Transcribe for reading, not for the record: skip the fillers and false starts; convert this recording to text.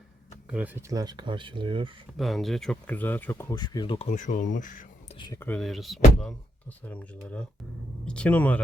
Grafikler karşılıyor. Bence çok güzel, çok hoş bir dokunuş olmuş. Teşekkür ederiz buradan tasarımcılara. 2 numara.